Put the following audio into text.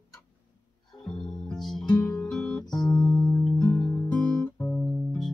하지만 사랑.